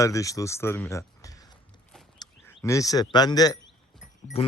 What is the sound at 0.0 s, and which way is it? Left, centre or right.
Speech, centre.